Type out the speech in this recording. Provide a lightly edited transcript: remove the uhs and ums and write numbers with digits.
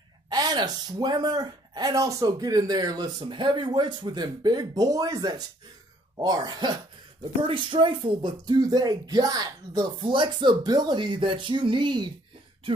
and a swimmer, and also get in there and lift some heavy weights with them big boys that are they're pretty strengthful, but do they got the flexibility that you need to